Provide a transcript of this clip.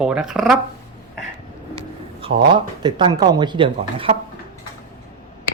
นะครับ ขอติดตั้งกล้องไว้ที่เดิมก่อนนะครับ